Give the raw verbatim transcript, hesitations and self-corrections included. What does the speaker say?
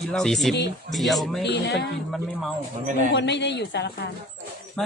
กินเหล้า สี่สิบ เบียร์ผมไม่ไม่ค่อยกินมันไม่เมา มันไม่แรง ลุงพลไม่ได้อยู่สารคาม